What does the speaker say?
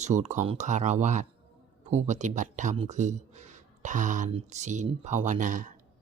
สูตรของฆราวาสผู้ปฏิบัติธรรมคือ ทาน ศีล ภาวนา